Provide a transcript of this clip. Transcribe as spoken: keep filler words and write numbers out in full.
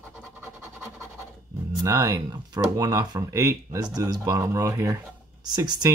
Nine for one off from eight. Let's do this bottom row here. sixteen.